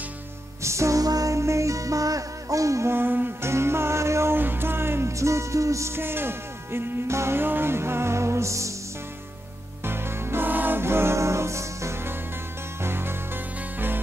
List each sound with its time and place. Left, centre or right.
0.6 s music: right
2.9 s music: right
3.4 s music: right
4.4 s music: right
5.2 s music: right
5.9 s music: right
7.3 s music: right
9.8 s music: right
10.8 s music: right
12.8 s music: right